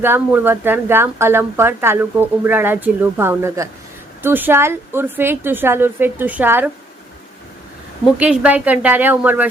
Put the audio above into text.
ગામ, મૂળ વતન ગામ અલમપર, તાલુકો ઉમરાળા, જિલ્લો ભાવનગર. તુષાલ ઉર્ફે તુષાર મુકેશભાઈ કંટારિયા, ઉંમર વર્ષ.